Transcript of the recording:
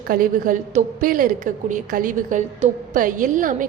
கழிவுகள், தொப்பையில் இருக்கக்கூடிய கழிவுகள், தொப்பை எல்லாமே.